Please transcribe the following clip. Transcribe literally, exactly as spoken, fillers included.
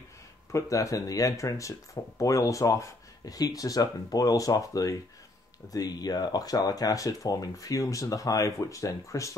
Put that in the entrance. It boils off, it heats this up and boils off the, the uh, oxalic acid, forming fumes in the hive, which then crystallize.